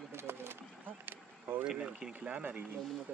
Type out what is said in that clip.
हो गए। नमकीन खिला ना रही।